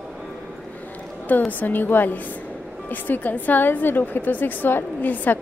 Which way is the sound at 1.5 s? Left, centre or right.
Left.